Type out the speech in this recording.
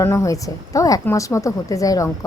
হয়েছে, তাও এক মাস মতো হতে যায় রং।